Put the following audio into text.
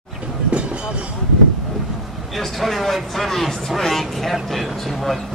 Yes, 2133, Captain 21.